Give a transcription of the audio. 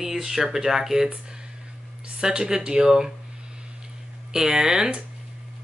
These Sherpa jackets, such a good deal. And